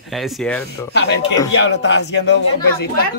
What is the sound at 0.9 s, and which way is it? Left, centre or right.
Speech, left.